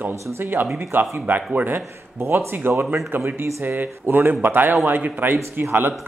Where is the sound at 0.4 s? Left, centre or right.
Right.